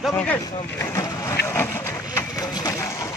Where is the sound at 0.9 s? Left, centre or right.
Left.